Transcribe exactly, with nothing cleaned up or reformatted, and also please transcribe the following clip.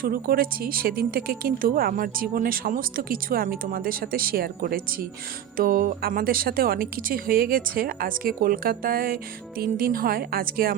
শুরু করেছি সেদিন থেকে কিন্তু আমার জীবনে সমস্ত কিছু আমি তোমাদের সাথে শেয়ার করেছি। তো আমাদের সাথে অনেক কিছুই হয়ে গেছে। আজকে কলকাতায় তিন দিন হয়, আজকে।